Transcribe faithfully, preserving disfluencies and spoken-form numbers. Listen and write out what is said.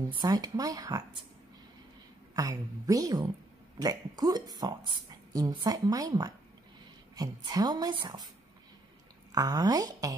Inside my heart. I will let good thoughts inside my mind and tell myself, I am.